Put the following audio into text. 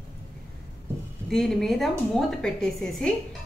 దీని మీద మూత పెట్టేసేసి.